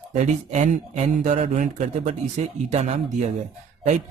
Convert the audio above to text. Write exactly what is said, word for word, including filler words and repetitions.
That is N N द्वारा donate करते हैं, बट इसे ईटा नाम दिया गया, राइट।